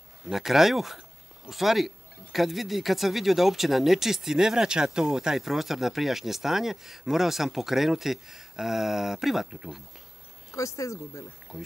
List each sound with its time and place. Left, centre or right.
0.3 s speech: centre
10.5 s speech: left
11.5 s speech: centre